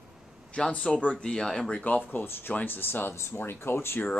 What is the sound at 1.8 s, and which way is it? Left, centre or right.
Speech, left.